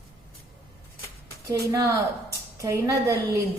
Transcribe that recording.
ಚೈನಾದಲ್ಲಿ.